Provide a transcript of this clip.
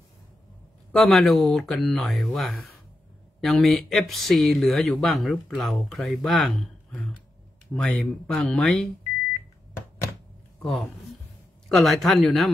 ก็มาดูกันหน่อยว่า ยังมี FC เหลืออยู่บ้างหรือเปล่าใครบ้าง ใหม่บ้างไหม ก็หลายท่านอยู่นะ